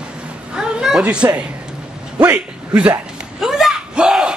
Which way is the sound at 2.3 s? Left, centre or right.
Right.